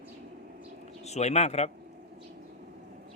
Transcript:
สวยมากครับ